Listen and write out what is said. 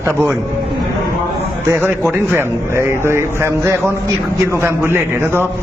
একটা বোন। তো এখন এই কঠিন ফ্যাম, এই তো এই ফ্যাম যে এখন কিরকম ফ্যাম করলে এটা তো।